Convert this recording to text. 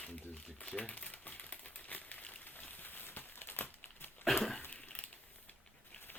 Dizdikçe.